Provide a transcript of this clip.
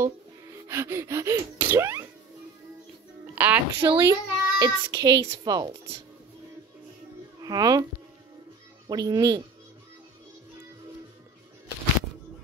Actually, it's Kay's fault. Huh? What do you mean?